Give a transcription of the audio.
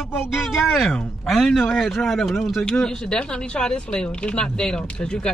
Folk get down. I ain't never had tried that one. That one taste good. You should definitely try this flavor. Just not today though, because you got.